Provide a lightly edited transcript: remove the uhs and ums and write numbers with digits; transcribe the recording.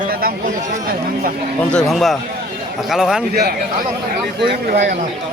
50 ভাঙবা। আর কালো খান?